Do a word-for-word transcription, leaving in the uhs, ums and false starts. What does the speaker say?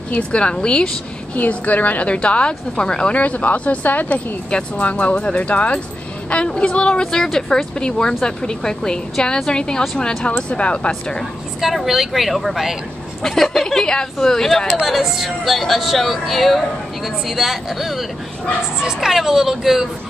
He's good on leash. He is good around other dogs. The former owners have also said that he gets along well with other dogs. And he's a little reserved at first, but he warms up pretty quickly. Jana, is there anything else you want to tell us about Buster? He's got a really great overbite. He absolutely does. I don't know if he'll let us, let us show you. You can see that. It's just kind of a little goof.